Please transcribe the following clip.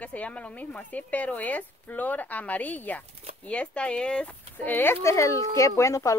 Que se llama lo mismo así, pero es flor amarilla. Y este es el que es bueno para